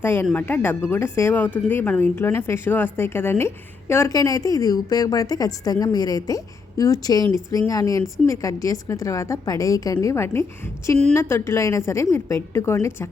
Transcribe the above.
అనమాట. డబ్బు కూడా సేవ్ అవుతుంది, మనం ఇంట్లోనే ఫ్రెష్గా వస్తాయి కదండి. ఎవరికైనా అయితే ఇది ఉపయోగపడితే ఖచ్చితంగా మీరైతే యూజ్ చేయండి. స్ప్రింగ్ ఆనియన్స్ మీరు కట్ చేసుకున్న తర్వాత పడేయకండి, వాటిని చిన్న తొట్టిలో అయినా సరే మీరు పెట్టుకోండి.